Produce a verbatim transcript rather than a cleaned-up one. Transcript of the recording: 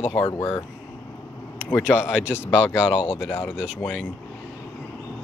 The hardware, which I, I just about got all of it out of this wing.